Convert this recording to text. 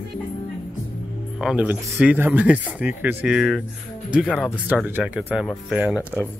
I don't even see that many sneakers here. Do got all the starter jackets. I'm a fan of